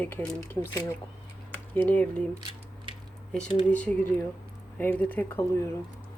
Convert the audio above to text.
Tek elim, kimse yok. Yeni evliyim. Eşim de işe gidiyor. Evde tek kalıyorum.